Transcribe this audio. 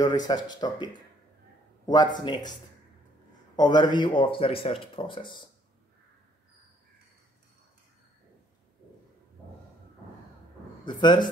Research topic. What's next? Overview of the research process. The first